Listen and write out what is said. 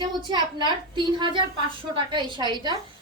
এটা হচ্ছে আপনার 3500 টাকা এই শাড়িটা।